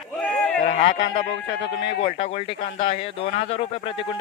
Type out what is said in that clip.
तर हा कांदा बघू शकता तुम्ही, गोलटा गोलटी कांदा आहे, 2000 रुपये प्रति क्विंटल.